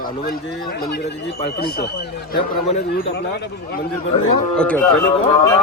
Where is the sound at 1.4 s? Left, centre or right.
Left.